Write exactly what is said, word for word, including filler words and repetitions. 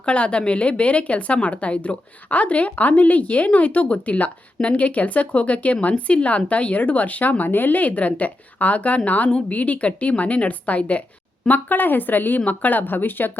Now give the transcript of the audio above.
ಮಕ್ಕಳಾದ ಮೇಲೆ ಬೇರೆ ಕೆಲಸ ಮಾಡ್ತಾ ಇದ್ರು. ಆದರೆ ಆಮೇಲೆ ಏನಾಯ್ತೋ ಗೊತ್ತಿಲ್ಲ, ನನಗೆ ಕೆಲಸಕ್ಕೆ ಹೋಗೋಕ್ಕೆ ಮನಸ್ಸಿಲ್ಲ ಅಂತ ಎರಡು ವರ್ಷ ಮನೆಯಲ್ಲೇ ಇದ್ರಂತೆ. ಆಗ ನಾನು ಬೀಡಿ ಕಟ್ಟಿ ಮನೆ ನಡೆಸ್ತಾ ಇದ್ದೆ. ಮಕ್ಕಳ ಹೆಸರಲ್ಲಿ ಮಕ್ಕಳ ಭವಿಷ್ಯ.